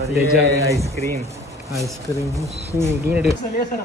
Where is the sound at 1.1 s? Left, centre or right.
Centre.